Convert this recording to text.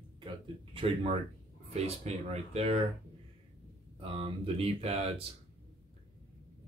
Got the trademark face paint right there. The knee pads.